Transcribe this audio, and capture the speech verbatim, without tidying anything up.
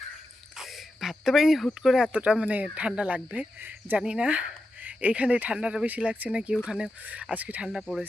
ভাবতে পারিনি হুট করে এতটা মানে ঠান্ডা লাগবে। জানি না এইখানে ঠান্ডাটা বেশি লাগছে নাকি ওখানে আজকে ঠান্ডা পড়েছে।